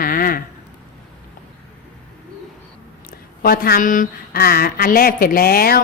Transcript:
พอทำอันแรกเสร็จแล้ว